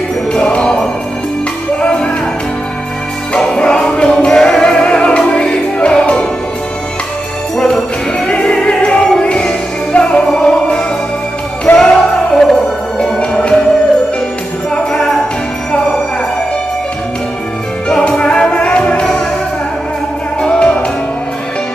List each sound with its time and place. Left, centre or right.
0.3 s music: left
3.3 s music: centre
8.3 s music: left
11.6 s music: centre
13.2 s music: left
14.9 s jingle bell: centre
18.0 s music: centre
20.4 s music: left